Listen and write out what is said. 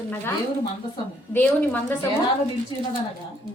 ఉండగా దేవుని మందసము దేవుని మందసము డేరాలో నిలిచి ఉన్నదనగా.